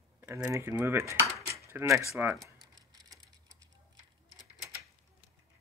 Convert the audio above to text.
And then you can move it to the next slot.